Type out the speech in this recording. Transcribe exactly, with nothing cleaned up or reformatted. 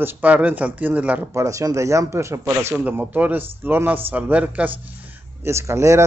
Spa Rental tiene la reparación de yampes, reparación de motores, lonas, albercas, escaleras.